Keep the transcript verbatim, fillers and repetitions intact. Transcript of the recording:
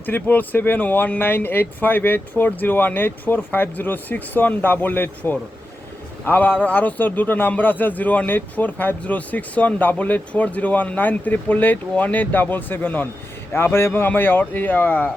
Triple seven one nine eight five eight four zero one eight four five zero six one double eight four. আবার আরও তো দুটো number আছে, zero one eight four five zero six one double eight four, zero one nine triple eight one eight double seven one. আবার এবং আমার এই, আহ,